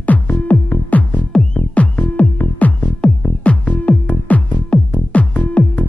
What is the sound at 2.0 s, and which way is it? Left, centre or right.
Music, left.